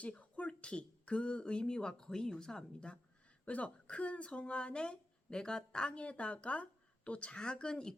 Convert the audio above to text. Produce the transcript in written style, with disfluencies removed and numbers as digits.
홀티 그 의미와 거의 유사합니다. 그래서 큰 성 안에 내가 땅에다가 또 작은